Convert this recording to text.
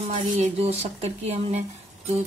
हमारी ये जो शक्कर की हमने जो